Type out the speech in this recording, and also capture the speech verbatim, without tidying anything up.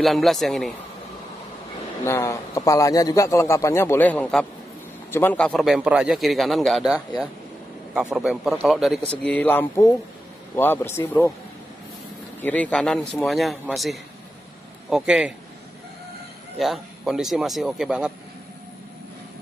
sembilan belas yang ini. Nah, kepalanya juga kelengkapannya boleh lengkap. Cuman cover bumper aja kiri kanan nggak ada ya. Cover bumper. Kalau dari segi lampu, wah bersih bro. Kiri kanan semuanya masih oke. Ya, kondisi masih oke banget.